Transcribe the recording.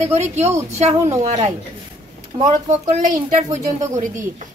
গরি কেউ উৎসাহ ন আরায়। মরদ ফক্করলে ইন্টার পর্যন্ত গরি দিয়ে।